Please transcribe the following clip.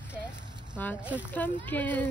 Lots of pumpkins.